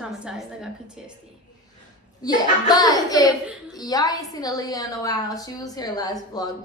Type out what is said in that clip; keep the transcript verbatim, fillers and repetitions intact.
Traumatized. I got P T S D. Yeah, but if y'all ain't seen Aaliyah in a while, she was here last vlog.